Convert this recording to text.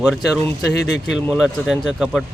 वरच्या रूमचंही देखील मुलाचं त्यांच्या कपाट.